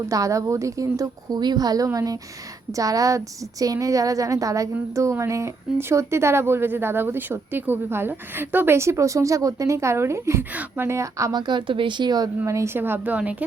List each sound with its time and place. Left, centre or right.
0.1 s a woman's voice: right
10.5 s speech: centre
10.8 s a woman's voice: right
11.3 s speech: right
12.5 s a woman's voice: right
12.7 s speech: right